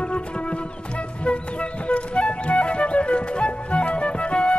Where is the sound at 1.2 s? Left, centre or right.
Left.